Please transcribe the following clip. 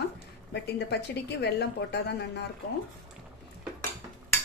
But இந்த பச்சடிக்கு வெல்லம் போட்டால் தான் நல்லாயிருக்கும்.